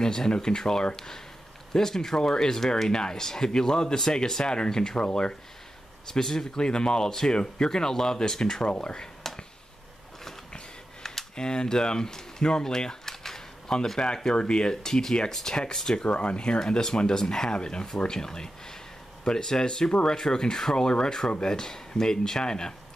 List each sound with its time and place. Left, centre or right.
0.0 s speech: left
6.1 s speech: centre
8.6 s speech: left
9.2 s a sound: centre
10.5 s a sound: centre
13.9 s speech: left
16.0 s speech: left
16.5 s speech: left